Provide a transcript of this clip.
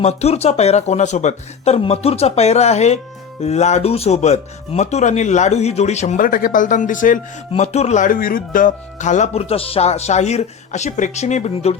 मथुरचा पैरा कोणासोबत? तर मथुरचा पैरा आहे लाडू सोबत. मथुर आणि लाडू ही जोडी 100% पालताना दिसेल. मथुर लाडू विरुद्ध खालापूरचा शाहीर अशी प्रेक्षणीय बिनजोड.